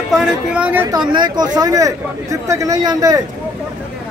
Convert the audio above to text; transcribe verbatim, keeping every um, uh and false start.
पानी पीवांगे तो हमने कोसांगे जब तक नहीं आंदे।